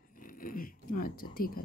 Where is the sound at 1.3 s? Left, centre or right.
Left.